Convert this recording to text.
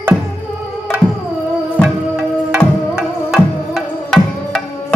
(no speech)